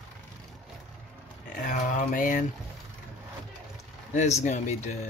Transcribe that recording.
Oh man. This is gonna be